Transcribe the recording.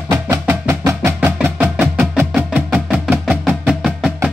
(no speech)